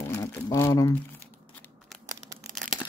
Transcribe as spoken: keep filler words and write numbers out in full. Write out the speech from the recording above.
One at the bottom.